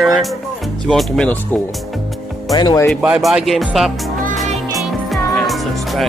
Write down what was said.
She's going to middle school. But anyway, bye-bye GameStop. Bye, GameStop. And subscribe.